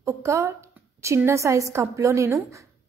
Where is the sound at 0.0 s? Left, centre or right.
Right.